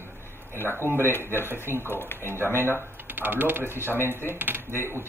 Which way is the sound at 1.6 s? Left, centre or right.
Right.